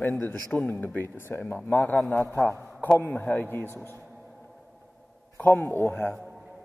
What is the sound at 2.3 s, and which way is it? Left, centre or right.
A man's voice, left.